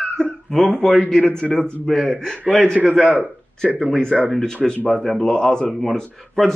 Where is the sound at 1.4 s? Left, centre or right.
Centre.